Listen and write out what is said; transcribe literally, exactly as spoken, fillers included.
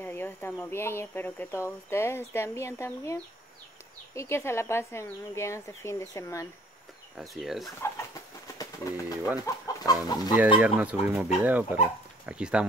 A Dios estamos bien y espero que todos ustedes estén bien también y que se la pasen muy bien este fin de semana. Así es. Y bueno, el día de ayer no subimos video, pero aquí estamos.